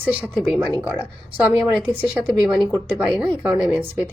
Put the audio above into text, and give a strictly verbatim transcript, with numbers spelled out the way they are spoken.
এর সাথে বেইমানি করা। সো আমি আমার এথিক্সের সাথে বেইমানি করতে পারি না, এই কারণে আমি এনসিপি।